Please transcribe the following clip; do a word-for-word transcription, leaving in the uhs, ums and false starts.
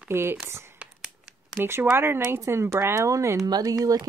It makes your water nice and brown and muddy looking.